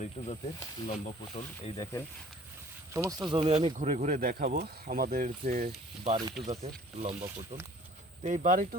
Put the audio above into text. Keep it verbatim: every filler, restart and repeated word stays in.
বাড়িটু জাতের লম্বা পটল। এই দেখেন, সমস্ত জমি আমি ঘুরে ঘুরে দেখাবো আমাদের যে বাড়িটু জাতের লম্বা পটল। তো এই বাড়িটু।